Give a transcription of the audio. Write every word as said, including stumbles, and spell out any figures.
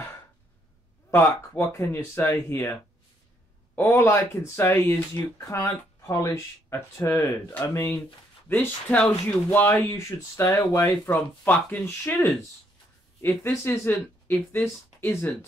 Fuck, what can you say here? All I can say is you can't polish a turd. I mean, this tells you why you should stay away from fucking shitters. If this isn't, if this isn't